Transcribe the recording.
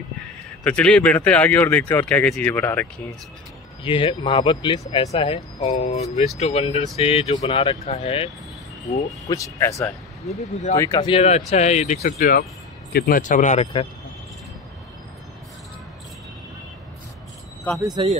तो चलिए बढ़ते आगे और देखते हैं और क्या क्या चीज़ें बना रखी हैं इसमें। ये है महाबत प्लेस, ऐसा है, और waste of wonder से जो बना रखा है वो कुछ ऐसा है। ये भी गुजरात तो ये काफ़ी ज़्यादा अच्छा है, ये देख सकते हो आप कितना अच्छा बना रखा है, काफ़ी सही है।